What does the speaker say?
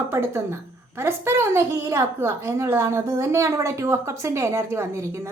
പ്പെടുത്തുന്ന, പരസ്പരം ഒന്ന് ഹീലാക്കുക എന്നുള്ളതാണ്. അത് തന്നെയാണ് ഇവിടെ ടു ഓഫ് കപ്സിന്റെ എനർജി വന്നിരിക്കുന്നത്.